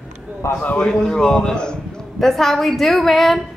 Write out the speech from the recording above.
Find my way through all this. That's how we do, man.